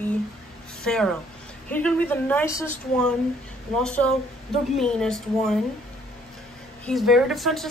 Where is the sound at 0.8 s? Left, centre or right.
Centre.